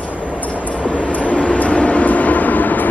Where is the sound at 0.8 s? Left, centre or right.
Left.